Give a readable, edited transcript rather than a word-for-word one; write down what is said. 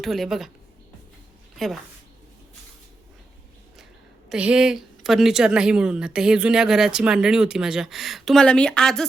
ठेवले बघा, हे बघा. तर हे फर्निचर नाही म्हणून ना, तर हे जुन्या घराची मांडणी होती माझ्या. तुम्हाला मी आजच.